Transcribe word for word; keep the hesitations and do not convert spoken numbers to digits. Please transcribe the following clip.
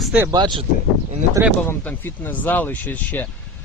Все бачите, і не треба вам там фітнес-зали ще ще.